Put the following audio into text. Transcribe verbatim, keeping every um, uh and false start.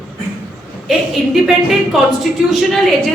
A independent constitutional agency.